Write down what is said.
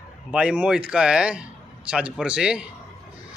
भाई मोहित का है छाजपुर से।